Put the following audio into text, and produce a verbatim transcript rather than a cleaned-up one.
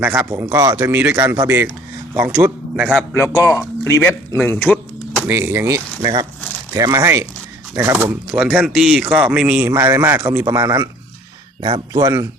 นะครับผมก็จะมีด้วยกันผ้าเบรกสองชุดนะครับ แล้วก็รีเวทหนึ่งชุดนี่อย่างนี้นะครับ แถมมาให้นะครับผมส่วนแท่นตีก็ไม่มีมาอะไรมากก็มีประมาณนั้น นะครับส่วน